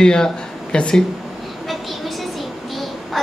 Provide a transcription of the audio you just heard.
या कैसे? मैं टीवी से सीखती।